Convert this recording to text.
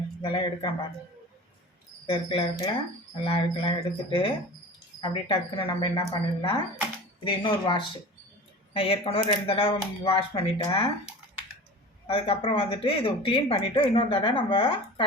இதெல்லாம் எடுக்கிறேன் பாருங்க. இருக்குல்ல இருக்குல்ல நல்லா அழுக்கெல்லாம் எடுத்துட்டு அப்படியே டக்குன்னு நம்ம என்ன பண்ணிடலாம். இது இன்னொரு வாஷ். நான் ஏற்கனவே 2 தடவை வாஷ் பண்ணிட்டேன். அதுக்கப்புறம் வந்துட்டு இது க்ளீன் பண்ணிவிட்டு இன்னொரு தடவை நம்ம.